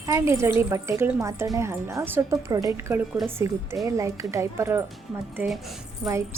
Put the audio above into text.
And ಇದರಲ್ಲಿ ಬಟ್ಟೆಗಳು ಮಾತ್ರನೇ ಅಲ್ಲ, ಸ್ವಲ್ಪ ಪ್ರಾಡಕ್ಟ್ಗಳು ಕೂಡ ಸಿಗುತ್ತೆ, ಲೈಕ್ ಡೈಪರ್ ಮತ್ತು ವೈಪ್ಸ್.